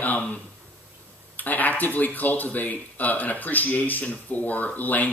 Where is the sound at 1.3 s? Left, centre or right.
Left.